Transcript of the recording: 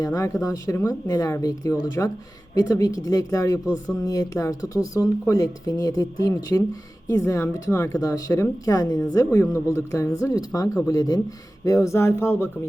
Arkadaşlarımı neler bekliyor olacak? Ve tabii ki dilekler yapılsın, niyetler tutulsun. Kolektife niyet ettiğim için izleyen bütün arkadaşlarım kendinize uyumlu bulduklarınızı lütfen kabul edin. Ve özel fal bakımı